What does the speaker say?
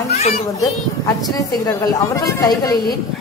கொண்டு வந்து அர்ச்சனை செய்கிறார்கள். அவர்கள் கைகளில்.